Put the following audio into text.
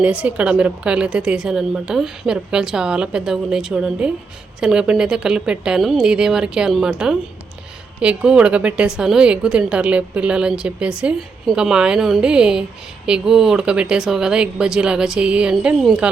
అనేసి ఇక్కడ మిరపకాయలు అయితే తీసాను అనమాట. మిరపకాయలు చాలా పెద్దగా ఉన్నాయి చూడండి. శనగపిండి అయితే కలిపి పెట్టాను, ఇదే వరకే అనమాట. ఎగ్గు ఉడకబెట్టేసాను, ఎగ్గు తింటారులే పిల్లలు అని చెప్పేసి. ఇంకా మా ఆయన ఉండి ఎగ్గు ఉడకబెట్టేసావు కదా ఎగ్ బజ్జీ లాగా చెయ్యి అంటే ఇంకా.